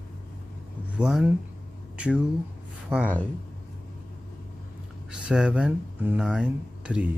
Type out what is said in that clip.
125793.